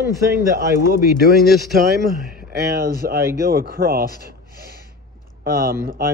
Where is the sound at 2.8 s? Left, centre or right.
Right.